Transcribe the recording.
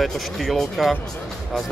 Je to štýlovka a